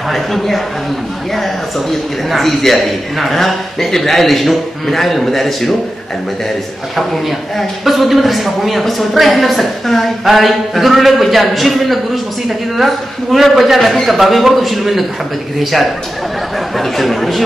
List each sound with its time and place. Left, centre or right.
0.1 s a man's voice: centre
7.0 s a man's voice: centre
16.5 s a man's voice: centre